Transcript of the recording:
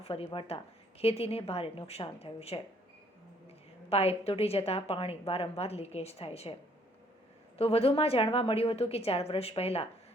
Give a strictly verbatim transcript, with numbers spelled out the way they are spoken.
ફરી વળતા ખેતીને ભારે નુકસાન થયું છે. પાઇપ તૂટી જતા પાણી વારંવાર લીકેજ થાય છે. તો વધુમાં જાણવા મળ્યું હતું કે ચાર વર્ષ પહેલા.